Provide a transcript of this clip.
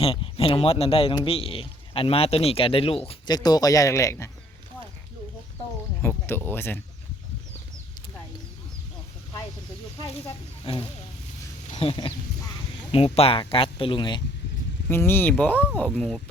แม่น้องมอสนั่นได้น้องบี้ อันหมาโตนี้ก็ได้ลูกจักโตก็ยายแรกๆนะ โอ้ย ลูกหกโต หกโตว่าซั่น ได้ออกจากไพเพิ่นก็อยู่ไพคือกัน เออ หมูป่ากัดป้าลุงเอ้ย มินนี่บ่หมู